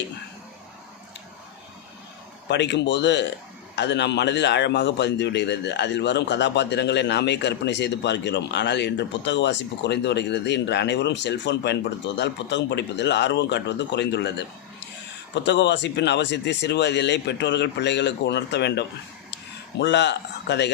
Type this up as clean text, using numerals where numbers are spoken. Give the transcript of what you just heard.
படிக்கும்போது அது நம் மனதில் ஆழமாக பதிந்து விடுகிறது. அதில் வரும் கதாபாத்திரங்களை நாமே கற்பனை செய்து பார்க்கிறோம். ஆனால் இன்று புத்தக வாசிப்பு குறைந்து வருகிறது. இன்று அனைவரும் செல்ஃபோன் பயன்படுத்துவதால் புத்தகம் படிப்பதில் ஆர்வம் காட்டுவது குறைந்துள்ளது. புத்தக வாசிப்பின் அவசியத்தை சிறுவயதிலே பெற்றோர்கள் பிள்ளைகளுக்கு உணர்த்த வேண்டும். முல்லா கதைகள்.